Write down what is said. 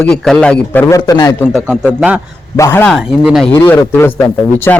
ಕಲ್ಲಾಗಿ ಪರಿವರ್ತನೆ ಆಯ್ತು ಅಂತಕ್ಕಂಥದ್ದನ್ನ ಬಹಳ ಹಿಂದಿನ ಹಿರಿಯರು ತಿಳಿಸಿದಂಥ ವಿಚಾರ.